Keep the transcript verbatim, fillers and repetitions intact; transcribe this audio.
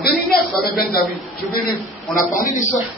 deux mille neuf avec Ben David, je vais on a parlé de ça.